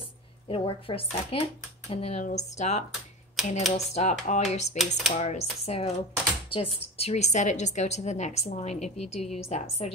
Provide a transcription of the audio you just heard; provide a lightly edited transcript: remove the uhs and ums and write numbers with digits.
It'll work for a second and then it'll stop, and it'll stop all your space bars. So just to reset it, just go to the next line if you do use that. So.